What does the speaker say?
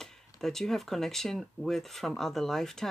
that you have connection with from other lifetimes.